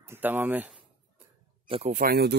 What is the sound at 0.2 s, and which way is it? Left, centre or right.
Speech, right.